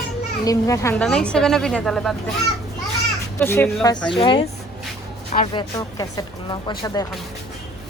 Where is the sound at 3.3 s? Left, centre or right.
Centre.